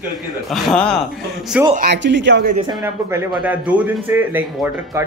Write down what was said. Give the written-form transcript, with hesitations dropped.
करके रखते हैं। हाँ, सो एक्चुअली क्या हो गया, जैसे मैंने आपको पहले बताया, 2 दिन से like water cut.